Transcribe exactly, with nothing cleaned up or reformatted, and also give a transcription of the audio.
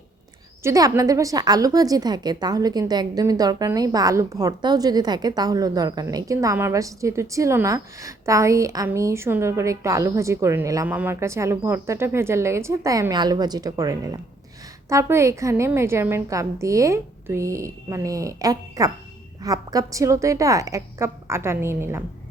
যদি আপনাদের বাসায় আলু ভাজি থাকে তাহলে কিন্তু একদমই দরকার নেই, বা আলু ভর্তাও যদি থাকে তাহলেও দরকার নেই, কিন্তু আমার বাসায় যেহেতু ছিল না তাই আমি সুন্দর করে একটু আলু ভাজি করে নিলাম। আমার কাছে আলু ভর্তাটা ভেজাল লেগেছে, তাই আমি আলু ভাজিটা করে নিলাম। তারপরে এখানে মেজারমেন্ট কাপ দিয়ে দুই মানে এক cup, half cup ছিল তো এটা, এক কাপ আটা নিয়ে নিলাম।